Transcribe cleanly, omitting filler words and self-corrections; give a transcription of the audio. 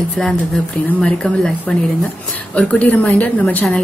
ஹெல்ப்ஃபுல்லாக இருந்தது அப்படின்னா மறக்காம லைக் பண்ணிடுங்க. ஒரு குட்டி ரிமைண்டர், நம்ம சேனல்.